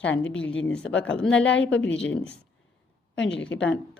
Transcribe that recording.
Kendi bildiğinizde bakalım neler yapabileceğiniz. Öncelikle ben